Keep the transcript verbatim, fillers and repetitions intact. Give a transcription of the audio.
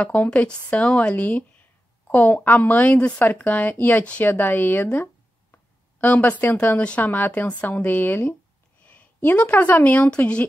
A competição ali com a mãe do Sarkan e a tia da Eda, ambas tentando chamar a atenção dele. E no casamento de